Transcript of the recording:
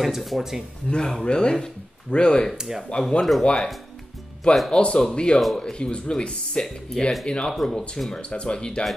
10 to 14. No, really? Really? Yeah. I wonder why. But also, Leo, he was really sick. He had inoperable tumors. That's why he died.